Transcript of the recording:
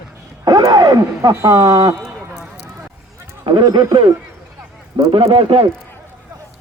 আবারও বিপ্লব নতুন অবস্থায়।